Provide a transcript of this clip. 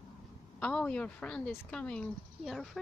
Oh, your friend is coming. Your friend.